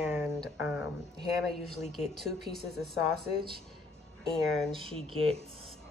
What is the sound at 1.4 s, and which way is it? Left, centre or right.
Speech, centre.